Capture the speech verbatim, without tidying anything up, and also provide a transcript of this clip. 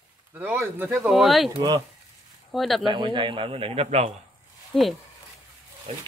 Được rồi, nó chết rồi. Thôi. Chưa. Thôi đập nó thế. Mẹ đánh nó đánh đập đầu. Đấy.